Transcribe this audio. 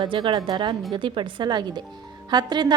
ಗಜಗಳ ದರ ನಿಗದಿಪಡಿಸಲಾಗಿದೆ. 10ರಿಂದ.